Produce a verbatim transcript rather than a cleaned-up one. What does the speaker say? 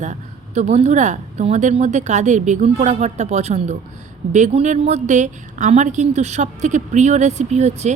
তো বন্ধুরা, তোমাদের মধ্যে কাদের বেগুন পোড়া ভর্তা পছন্দ? বেগুনের মধ্যে আমার কিন্তু সবথেকে প্রিয় রেসিপি হচ্ছে।